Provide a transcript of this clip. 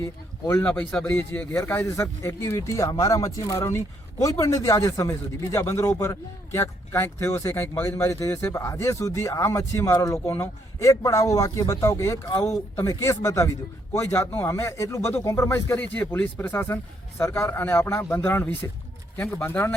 કોલના પૈસા ભરીએ છીએ. ગેરકાયદેસર એક્ટિવિટી અમારા મચ્છીમારોની કોઈ પણ નથી આજે સમય સુધી. બીજા બંદરો ઉપર ક્યાંક કાંઈક થયો હશે, કાંઈક મગજમારી થઈ હશે, પણ આજે સુધી આ મચ્છીમારો લોકોનો એક પણ આવો વાક્ય બતાવો કે એક આવું તમે કેસ બતાવી દો કોઈ જાતનું. અમે એટલું બધું કોમ્પ્રોમાઇઝ કરીએ છીએ પોલીસ પ્રશાસન, સરકાર અને આપણા બંધારણ વિશે, કેમ કે બંધારણના.